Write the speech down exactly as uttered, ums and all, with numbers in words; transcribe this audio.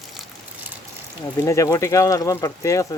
പിന്നെ ജബോട്ടിക്കാവ് നടുമ്പം പ്രത്യേകം.